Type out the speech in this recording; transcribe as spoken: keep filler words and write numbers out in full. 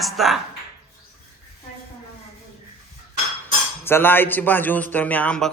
असता. चला, आईची भाजी होस तर मी आंबा.